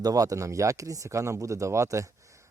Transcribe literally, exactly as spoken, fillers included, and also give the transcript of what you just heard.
Давати нам якірність, яка нам буде давати.